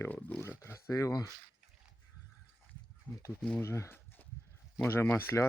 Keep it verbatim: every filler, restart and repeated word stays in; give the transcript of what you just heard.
Дуже красиво. Тут може, може маслята.